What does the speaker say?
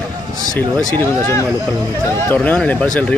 Siloé City Fundación Nueva Luz para el Mundo Entero. Torneo en el embalse del río.